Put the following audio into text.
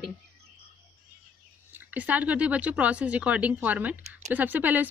Start करते हैं बच्चों process recording format. तो सबसे पहले।